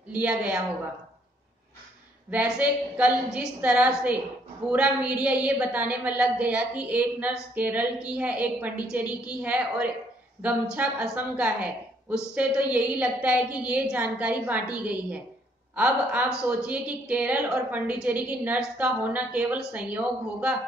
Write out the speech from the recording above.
लिया गया होगा। वैसे कल जिस तरह से पूरा मीडिया ये बताने में लग गया कि एक नर्स केरल की है, एक पांडिचेरी की है और गमछा असम का है, उससे तो यही लगता है कि ये जानकारी बांटी गई है। अब आप सोचिए कि केरल और पांडिचेरी की नर्स का होना केवल संयोग होगा।